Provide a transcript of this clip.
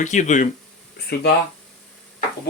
Викидуємо сюди.